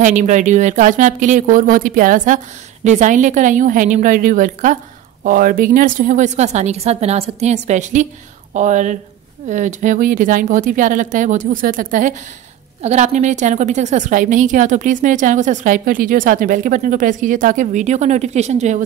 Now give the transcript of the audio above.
Hand embroidery work. आज मैं आपके लिए एक और बहुत ही प्यारा सा डिज़ाइन लेकर आई हूँ hand embroidery work का, और बिगिनर्स जो है वो इसको आसानी के साथ बना सकते हैं स्पेशली। और जो है वो ये डिज़ाइन बहुत ही प्यारा लगता है, बहुत ही खूबसूरत लगता है। अगर आपने मेरे चैनल को अभी तक सब्सक्राइब नहीं किया तो प्लीज़ मेरे चैनल को सब्सक्राइब कर लीजिए और साथ में बेल के बटन को प्रेस कीजिए ताकि वीडियो का नोटिफिकेशन जो है वो।